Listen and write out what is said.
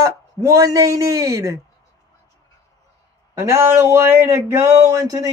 One they need. And out of way to go into the